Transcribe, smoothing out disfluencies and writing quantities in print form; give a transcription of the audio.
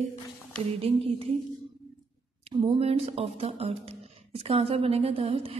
Reading की थी। Movements of the earth, इसका आंसर बनेगा the earth.